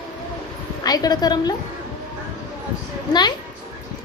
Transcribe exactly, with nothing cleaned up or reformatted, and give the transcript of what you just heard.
आईकडं करमलं नाही?